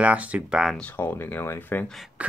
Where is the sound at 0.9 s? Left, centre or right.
Left.